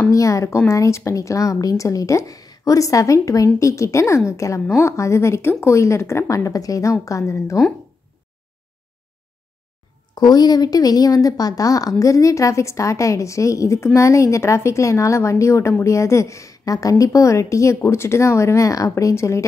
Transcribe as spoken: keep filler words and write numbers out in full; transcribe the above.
கம்மியாக இருக்கும், மேனேஜ் பண்ணிக்கலாம் அப்படின்னு சொல்லிட்டு ஒரு செவன் டுவெண்ட்டி கிட்ட நாங்கள் கிளம்புனோம். அது வரைக்கும் கோயிலில் இருக்கிற மண்டபத்திலே தான் உட்காந்துருந்தோம். கோயிலை விட்டு வெளியே வந்து பார்த்தா அங்கேருந்தே டிராஃபிக் ஸ்டார்ட் ஆகிடுச்சு. இதுக்கு மேலே இந்த டிராஃபிக்கில் என்னால் வண்டி ஓட்ட முடியாது, நான் கண்டிப்பாக ஒரு டீயை குடிச்சிட்டு தான் வருவேன் அப்படின்னு சொல்லிட்டு.